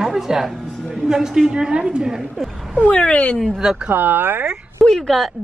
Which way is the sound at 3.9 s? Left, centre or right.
Right.